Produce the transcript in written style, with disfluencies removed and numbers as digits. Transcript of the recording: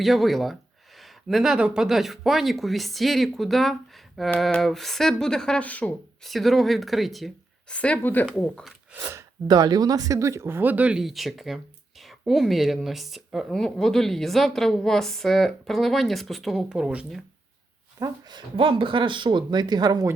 Уявила. Не треба впадати в паніку, в істерику, да? Все буде хорошо, всі дороги відкриті, все буде ок. Далі у нас ідуть водолійчики. Умеренность. Ну, водолії. Завтра у вас переливання з пустого в порожнє. Так? Вам би хорошо знайти гармонію.